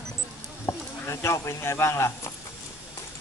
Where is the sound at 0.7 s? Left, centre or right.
Left.